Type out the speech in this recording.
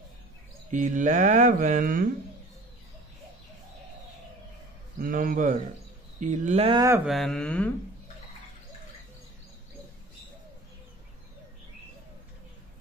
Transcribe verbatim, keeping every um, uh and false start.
eleven, number eleven.